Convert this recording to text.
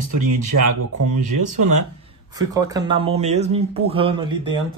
Misturinha de água com o gesso, né? Fui colocando na mão mesmo, empurrando ali dentro.